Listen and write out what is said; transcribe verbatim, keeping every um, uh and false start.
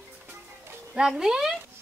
लाग्ने।